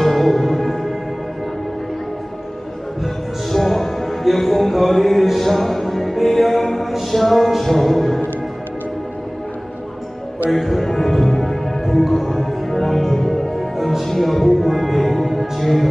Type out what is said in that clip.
说也风高的上没有消愁，为何孤独不可忘忧，只要不完美。